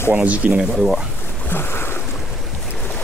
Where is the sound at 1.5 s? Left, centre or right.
Left.